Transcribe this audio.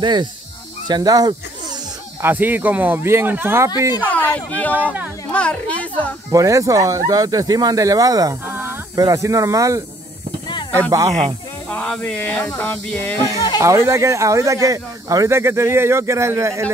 Si andás así como bien happy. Ay, Dios, más risa. Por eso, tu autoestima anda elevada. Pero así normal es baja. A ver, también. Ahorita que te dije yo que era el